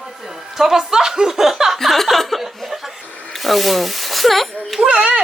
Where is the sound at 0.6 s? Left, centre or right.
Centre.